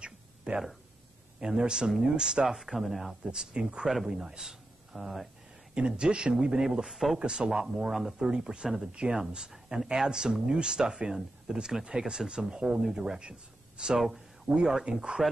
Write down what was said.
Better. And there's some new stuff coming out that's incredibly nice. In addition, we've been able to focus a lot more on the 30% of the gems and add some new stuff in that is going to take us in some whole new directions. So we are incredibly